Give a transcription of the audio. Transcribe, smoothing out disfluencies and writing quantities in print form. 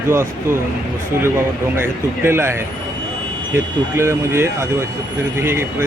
जो असतो वसुली बाबा ढोंगा, हे तुटलेलं आहे. हे तुटलेलं म्हणजे आदिवासी हे.